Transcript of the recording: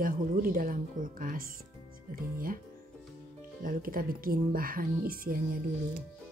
Dahulu di dalam kulkas seperti ini ya. Lalu kita bikin bahan isiannya dulu.